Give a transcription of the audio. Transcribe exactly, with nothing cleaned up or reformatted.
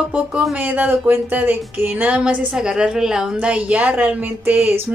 A poco me he dado cuenta de que nada más es agarrarle la onda y ya realmente es.